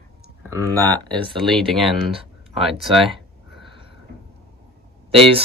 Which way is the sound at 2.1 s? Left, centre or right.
Centre.